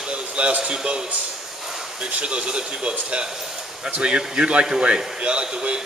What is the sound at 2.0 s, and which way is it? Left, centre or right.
A man's voice, right.